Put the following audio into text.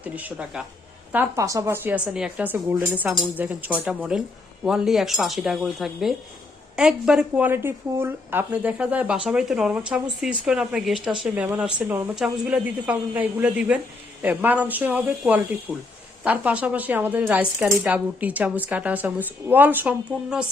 3600 টাকা। তার পাশাপাশি আছে একটা আছে গোল্ডেনের চামচ, দেখেন 6টা মডেল, অনলি 180 টাকা করে থাকবে। একবারে কোয়ালিটি ফুল। আপনি দেখা যায় বাসা বাড়িতে নর্মাল চামচ ইউজ করেন, আপনার গেস্ট আসছে, মেহমান আসছে, নর্মাল চামচগুলো দিতে পারবেন না, এগুলো দিবেন, মানানসই হবে, কোয়ালিটি ফুল। তার পাশাপাশি আমাদের রাইস কারি, ডাবু, টি চামচ, কাঁটা চামচ, ওয়াল সম্পূর্ণ।